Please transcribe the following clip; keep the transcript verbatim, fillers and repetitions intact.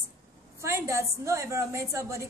Find that no environmental body.